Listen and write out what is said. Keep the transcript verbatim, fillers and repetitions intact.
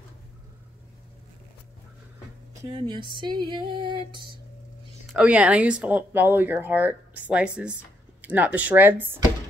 Can you see it? Oh yeah, and I use Follow Your Heart slices, not the shreds.